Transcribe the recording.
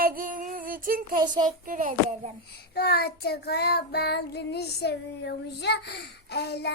İzlediğiniz için teşekkür ederim. Ve hoşçakalın. Ben seviyorum.